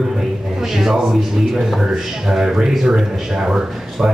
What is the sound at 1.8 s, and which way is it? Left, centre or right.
Speech, centre.